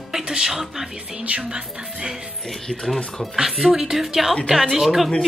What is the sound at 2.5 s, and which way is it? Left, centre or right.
Speech, centre.